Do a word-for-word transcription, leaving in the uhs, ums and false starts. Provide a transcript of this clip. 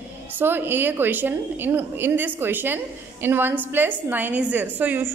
So here question, in, in this question, in ones place nine is there. So you